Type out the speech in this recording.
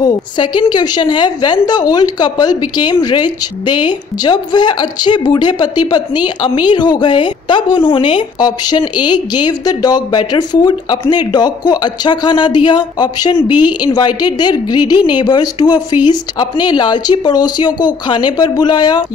हो। Second question है, when the old couple became rich they, जब वह अच्छे बूढ़े पति पत्नी अमीर हो गए तब उन्होंने option A gave the dog better food, अपने डॉग को अच्छा खाना दिया। Option B invited their greedy neighbours to a feast, अपने लालची पड़ोसियों को खाने पर बुलाया।